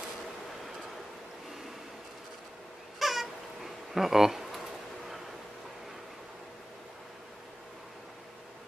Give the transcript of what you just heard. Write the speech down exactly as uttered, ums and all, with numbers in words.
Uh-oh.